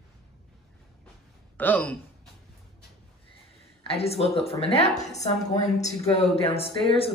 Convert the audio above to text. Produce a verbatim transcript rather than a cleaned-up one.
Boom. I just woke up from a nap, so I'm going to go downstairs.